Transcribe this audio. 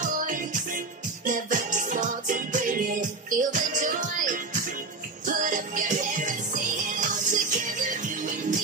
Never too small to bring it. Feel the joy. Put up your hair and sing it. All together, you and me.